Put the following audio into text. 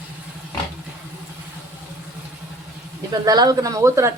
இப்போ இந்த அளவுக்கு நம்ம ஊற்றுற.